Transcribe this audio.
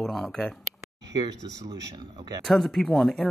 Hold on, okay? Here's the solution, okay? Tons of people on the internet.